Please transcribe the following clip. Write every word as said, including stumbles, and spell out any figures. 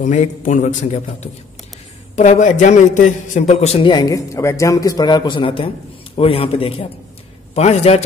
हमें एक पूर्ण वर्ग संख्या प्राप्त होगी। पर अब एग्जाम में इतने सिंपल क्वेश्चन नहीं आएंगे। अब एग्जाम में किस प्रकार क्वेश्चन आते हैं वो यहाँ पे देखिए आप। पाँच हजार।